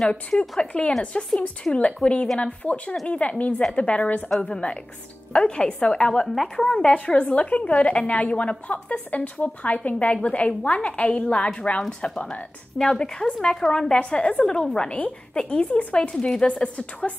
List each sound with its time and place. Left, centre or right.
0.4 s a woman's voice: left
6.2 s a woman's voice: centre
6.9 s a woman's voice: left
12.7 s a woman's voice: centre
16.6 s a woman's voice: left